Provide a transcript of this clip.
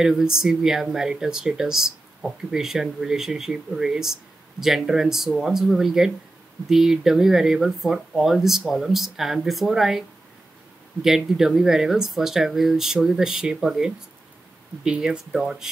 You will see we have marital status, occupation, relationship, race, gender, and so on. So we will get the dummy variable for all these columns. And before I get the dummy variables, first I will show you the shape again. Df.shape.